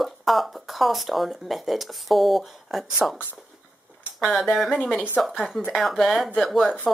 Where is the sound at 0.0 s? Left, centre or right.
Centre.